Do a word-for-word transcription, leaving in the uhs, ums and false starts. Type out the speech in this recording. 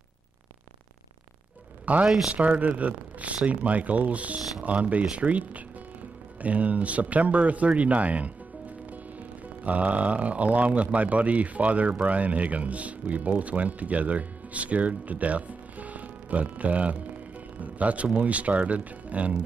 I started at Saint Michael's on Bay Street in September thirty-nine, uh, along with my buddy, Father Brian Higgins. We both went together, scared to death, but uh, that's when we started, and